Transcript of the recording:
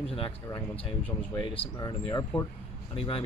And I rang him one time, he was on his way to St Mirren in the airport, and he rang me.